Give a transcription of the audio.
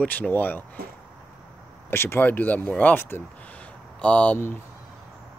Twitch in a while. I should probably do that more often.